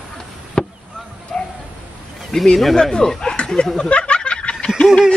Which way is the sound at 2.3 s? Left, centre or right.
Centre.